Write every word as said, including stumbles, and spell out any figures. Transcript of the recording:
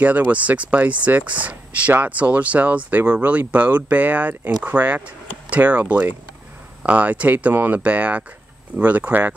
Together with six by six Schott solar cells. They were really bowed bad and cracked terribly. Uh, I taped them on the back where the cracks.